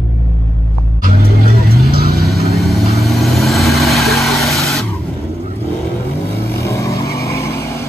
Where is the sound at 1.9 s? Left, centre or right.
Right.